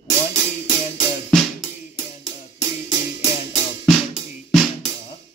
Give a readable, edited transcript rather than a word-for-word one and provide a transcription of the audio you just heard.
1 E and a 2 E and a 3 E and a 4 E and a.